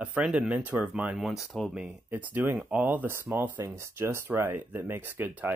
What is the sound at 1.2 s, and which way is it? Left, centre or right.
Speech, centre.